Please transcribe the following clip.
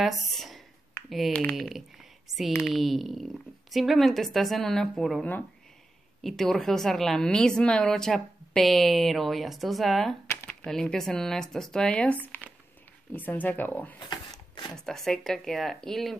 Si simplemente estás en un apuro, ¿no? Y te urge usar la misma brocha, pero ya está usada, la limpias en una de estas toallas y se acabó. Está seca, queda y limpia.